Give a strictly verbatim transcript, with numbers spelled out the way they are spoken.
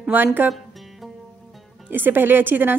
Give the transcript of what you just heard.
One cup. इसे पहले अच्छी तरह।